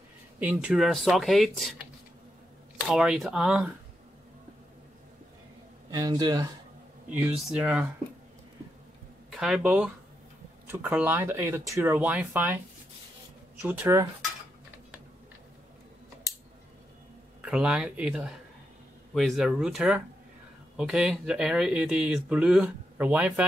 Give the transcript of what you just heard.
Into your socket, power it on, and use the cable to connect it to your Wi-Fi router. Connect it with the router. Okay, the LED is blue, the Wi-Fi.